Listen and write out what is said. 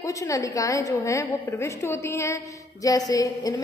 कुछ नलिकाएं जो हैं वो प्रविष्ट होती हैं, जैसे इनमें।